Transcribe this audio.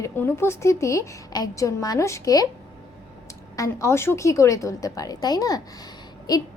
অনুপস্থিতি একজন মানুষকে অসুখী করে তুলতে পারে, তাই না? ইট।